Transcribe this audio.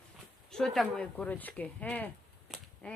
Що там мої курочки?